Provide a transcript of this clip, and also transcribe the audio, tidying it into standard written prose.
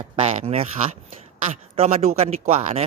แปลงนะคะ อ่ะเรามาดูกันดีกว่านะ